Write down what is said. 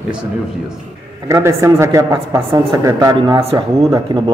Nesses meus dias. Agradecemos aqui a participação do secretário Inácio Arruda, aqui no